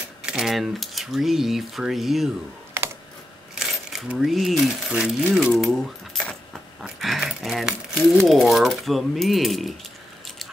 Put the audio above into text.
And 3 for you. 3 for you. And 4 for me.